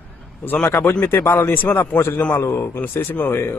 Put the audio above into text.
Os homens acabou de meter bala ali em cima da ponte ali no maluco. Não sei se morreu.